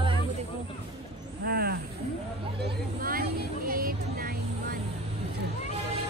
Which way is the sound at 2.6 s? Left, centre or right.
Right.